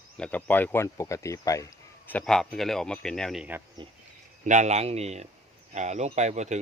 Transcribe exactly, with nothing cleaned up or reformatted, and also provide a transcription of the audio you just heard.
แล้วก็ปล่อยควันปกติไป สภาพมันก็เลยออกมาเป็นแนวนี้ครับนี่ ด้านหลังนี่ อ่าลงไปบ่ถึง